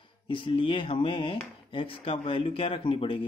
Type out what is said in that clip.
इसलिए हमें x का वैल्यू क्या रखनी पड़ेगी?